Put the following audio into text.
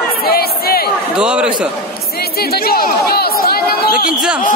Стій, стій! Добре все. Стій, стій, до нього, стань на ногу! До кінця.